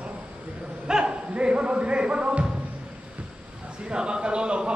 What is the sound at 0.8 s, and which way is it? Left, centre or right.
Music, right.